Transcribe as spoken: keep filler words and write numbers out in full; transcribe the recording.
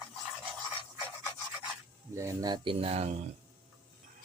Lagyan natin ng